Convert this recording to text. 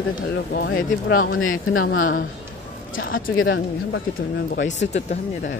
별로고 에디 브라운의 그나마 저쪽에랑 한 바퀴 돌면 뭐가 있을 듯도 합니다.